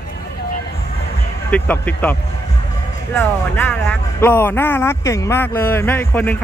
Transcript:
ติ๊กตอกติ๊กตอก หล่อน่ารัก หล่อน่ารักเก่งมากเลย แม่อีกคนนึง。